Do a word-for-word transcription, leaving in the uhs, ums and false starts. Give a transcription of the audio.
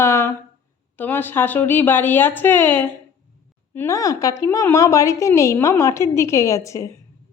তোমার শাশুড়ি বাড়ি আছে? না কাকিমা, মা বাড়িতে নেই, মা মাঠের দিকে গেছে।